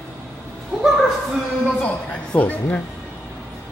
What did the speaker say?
ここから普通のゾーンって感じですね。そうですね。